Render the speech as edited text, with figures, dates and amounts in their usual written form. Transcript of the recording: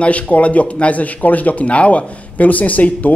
Nas escolas de Okinawa, pelo Sensei.